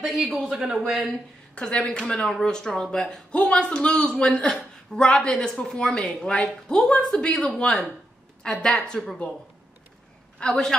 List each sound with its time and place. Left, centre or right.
0.0 s a man's voice: centre
1.5 s a woman's voice: centre
10.4 s a woman's voice: centre